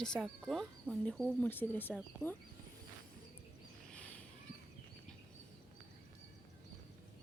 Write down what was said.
ಸಾಕು, ಒಂದು ಹೂ ಮುಡಿಸಿದ್ರೆ ಸಾಕು.